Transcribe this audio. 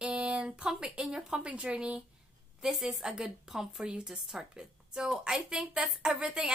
In your pumping journey, this is a good pump for you to start with. So I think that's everything.